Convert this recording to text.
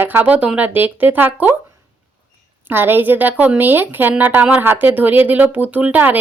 দেখাবো, তোমরা দেখতে থাকো। আর এই যে দেখো মেয়ে খেলনাটা আমার হাতে ধরিয়ে দিল পুতুলটা। আর